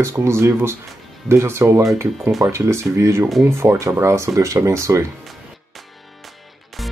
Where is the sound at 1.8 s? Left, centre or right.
Right.